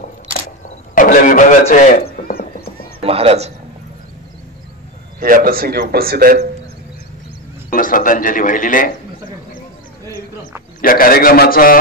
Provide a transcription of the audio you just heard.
आपल्या विभागाचे महाराज हे या प्रसंगी उपस्थित आहेत. श्रद्धांजली वाहिलेली आहे. या कार्यक्रमाचा.